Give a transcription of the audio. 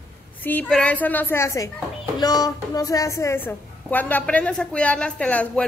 Sí, pero eso no se hace. No, no se hace eso. Cuando aprendas a cuidarlas, te las vuelvo.